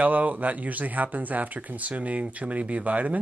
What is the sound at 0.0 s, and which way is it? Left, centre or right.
Speech, right.